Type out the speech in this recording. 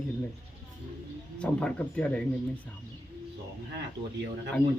เห็นเลย สัมผัสกับเตี้ยใดไม่ทราบ 25ตัวเดียวนะครับ อันนี้